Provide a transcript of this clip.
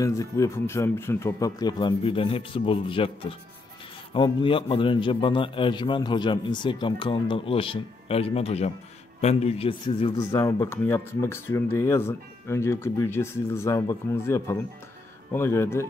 Üzerinizdeki bu yapılmış olan bütün toprakla yapılan büyülerin hepsi bozulacaktır. Ama bunu yapmadan önce bana Ercüment Hocam Instagram kanalından ulaşın. Ercüment Hocam, ben de ücretsiz yıldızname bakımı yaptırmak istiyorum diye yazın. Öncelikle bir ücretsiz yıldızname bakımınızı yapalım. Ona göre de